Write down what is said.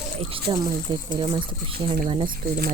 Extra ಮಲ್ತಿತ್ತೆರ್. ಮಸ್ತ್ ಖುಷಿ and ವನಸ್ ತೂದು.